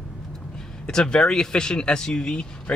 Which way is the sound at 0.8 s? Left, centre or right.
Left.